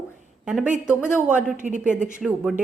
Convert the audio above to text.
89వ ward TDP అధ్యక్షులు బొడ్డే.